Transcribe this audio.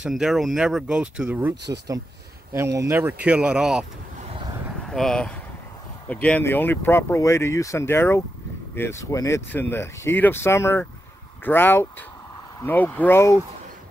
Sandero never goes to the root system and will never kill it off. Again, the only proper way to use Sandero is when it's in the heat of summer, drought, no growth.